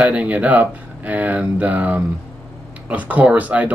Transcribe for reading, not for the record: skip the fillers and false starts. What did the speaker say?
Setting it up, and of course I